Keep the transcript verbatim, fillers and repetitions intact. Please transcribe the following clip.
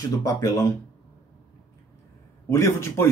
Do papelão. O livro de poesia.